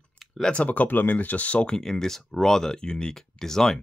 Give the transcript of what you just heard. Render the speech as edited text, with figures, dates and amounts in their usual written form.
Let's have a couple of minutes just soaking in this rather unique design.